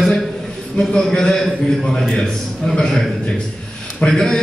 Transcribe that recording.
Ну, кто отгадает, будет молодец. Обожаю этот текст. Пробирает.